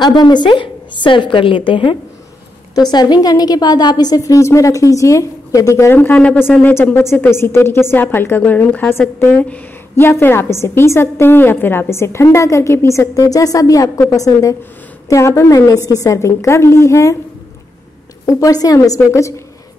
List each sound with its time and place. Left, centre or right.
0.0 s a woman's voice: left
2.9 s a woman's voice: left
4.2 s a woman's voice: left
5.9 s a woman's voice: left
6.1 s a woman's voice: centre
6.7 s a woman's voice: left
9.9 s a woman's voice: left
18.2 s a woman's voice: left